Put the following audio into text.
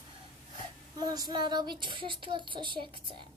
Można robić wszystko, co się chce.